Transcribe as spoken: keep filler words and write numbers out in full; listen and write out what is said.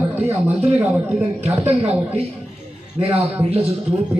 కాబట్టి, ఆ మంత్రిని కాబట్టి, దాని కెప్టెన్ కాబట్టి నేను ఆ బిడ్డల చుట్టూ.